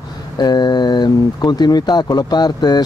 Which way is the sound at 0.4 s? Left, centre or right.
Left.